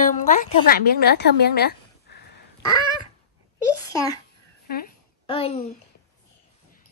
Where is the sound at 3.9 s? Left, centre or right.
Centre.